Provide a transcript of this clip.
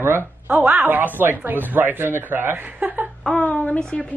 Oh wow. Frost like was right there in the crack. Oh, let me see your